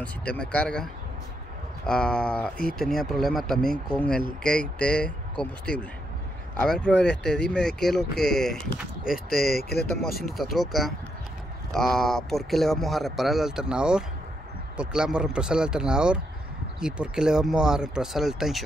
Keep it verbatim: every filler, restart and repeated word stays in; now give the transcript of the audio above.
El sistema de carga uh, y tenía problemas también con el gauge de combustible. A ver, brother, este, dime qué es lo que, este, qué le estamos haciendo a esta troca, uh, por qué le vamos a reparar el alternador, por qué le vamos a reemplazar el alternador y por qué le vamos a reemplazar el tension.